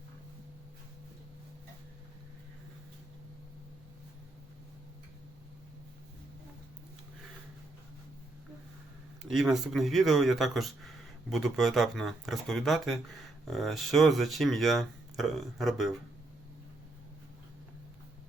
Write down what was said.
І в наступних відео я також буду поетапно розповідати, що за чим я робив.